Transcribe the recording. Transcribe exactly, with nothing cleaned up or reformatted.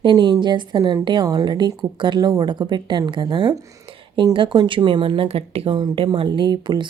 నేను ఏం చేస్తానంటే ఆల్రెడీ కుక్కర్లో ఉడకబెట్టాను కదా, ఇంకా కొంచెం ఏమన్నా గట్టిగా ఉంటే మళ్ళీ పులుసు.